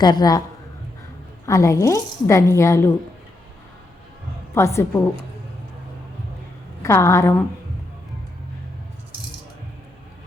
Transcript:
కర్ర, అలాగే ధనియాలు, పసుపు, కారం.